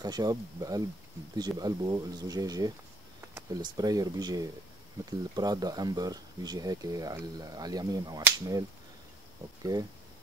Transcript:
خشب بقلب، بيجي بقلبه الزجاجة. ال sprayer بيجي مثل برادا amber، بيجي هيك على اليمين أو على الشمال. Okay.